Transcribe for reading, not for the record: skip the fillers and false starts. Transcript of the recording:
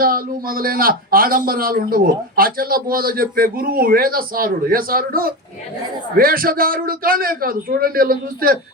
మొదలైన ఆడంబరాలు ఉండవు. అచల బోధ చెప్పే గురువు వేదసారుడు. ఏ సారుడు? వేషధారుడు కానే కాదు. చూడండి, ఇలా చూస్తే